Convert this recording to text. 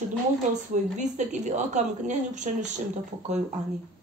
Dmuchnął swój gwizdek i w okamgnieniu przeniósł się do pokoju Ani.